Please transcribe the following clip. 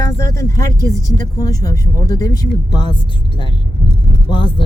Ben zaten herkes için de konuşmamışım. Orada demişim ki bazı Türkler. Bazıları.